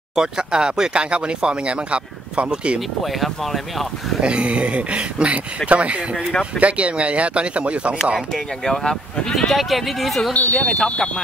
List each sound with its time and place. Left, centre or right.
0.1 s speech: centre
4.2 s speech: right
8.6 s speech: centre
9.5 s speech: centre
10.5 s speech: left